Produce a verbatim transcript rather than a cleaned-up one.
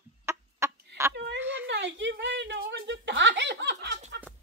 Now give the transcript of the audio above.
หนูให้คนถ่ายคลิปให้หนูมันจะตายแล้ว